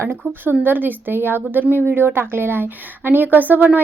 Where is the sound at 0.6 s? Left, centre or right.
Right.